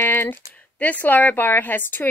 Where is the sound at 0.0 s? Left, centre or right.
Left.